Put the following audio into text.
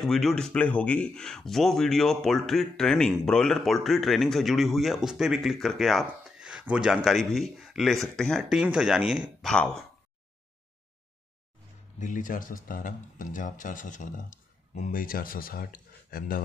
Video display होगी, वो video poultry training, broiler poultry training से जुड़ी हुई है, उस पर भी क्लिक करके आप वो जानकारी भी ले सकते हैं। टीम से जानिए भाव। दिल्ली 417, पंजाब 414, मुंबई 460, अहमदाबाद।